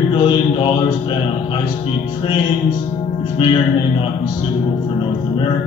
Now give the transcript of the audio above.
Billion spent on high-speed trains, which may or may not be suitable for North America.